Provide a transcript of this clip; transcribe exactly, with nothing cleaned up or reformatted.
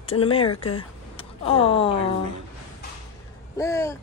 In America. Oh, look.